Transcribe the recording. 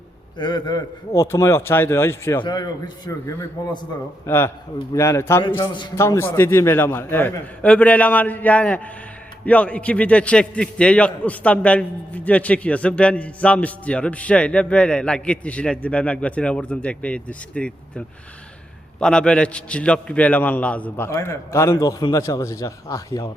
Evet. Oturma yok, çay da yok, hiçbir şey yok. Çay yok, hiçbir şey yok. Yemek molası da yok. Ha, yani tam Ben çalışayım, tam yaparım. istediğim eleman. Evet. Aynen. Öbür eleman yani yok iki video çektik diye, yok ustam ben video çekiyorsun, ben zam istiyorum şöyle böyle. La git işine dedim, hemen götüne vurdum tekmeyi dedim, siktir gittim. Bana böyle cillop gibi eleman lazım bak. Aynen. Karın dokluğunda çalışacak. Ah yavrum.